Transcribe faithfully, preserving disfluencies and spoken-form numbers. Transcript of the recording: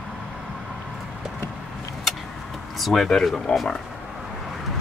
It's way better than Walmart.